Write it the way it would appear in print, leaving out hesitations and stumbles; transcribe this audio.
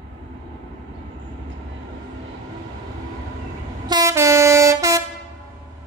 (no speech)